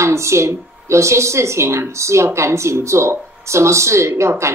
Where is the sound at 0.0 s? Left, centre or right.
Right.